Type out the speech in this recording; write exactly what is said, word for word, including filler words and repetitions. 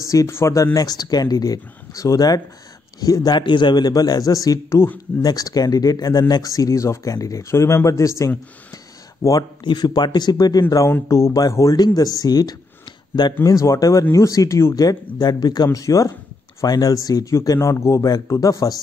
Seat for the next candidate, so that he, that is available as a seat to next candidate and the next series of candidates. So remember this thing, what if you participate in round two by holding the seat, that means whatever new seat you get, that becomes your final seat. You cannot go back to the first.